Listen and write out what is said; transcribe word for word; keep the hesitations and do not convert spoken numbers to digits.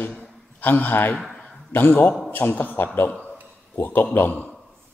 Hăng hái đóng góp trong các hoạt động của cộng đồng.